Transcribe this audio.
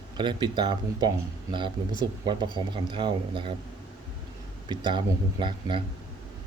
เขาเรียกปิดตาพุงป่องนะครับหลวงพ่อสุขวัดประคองมะขามเท่านะครับ ปิดตาผงคุกรักนะ